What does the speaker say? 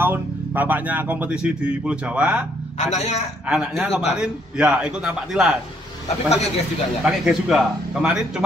Tahun bapaknya kompetisi di Pulau Jawa, anaknya kemarin ya ikut napak tilas. Tapi pakai gas juga ya? Pakai gas juga. Kemarin cuma.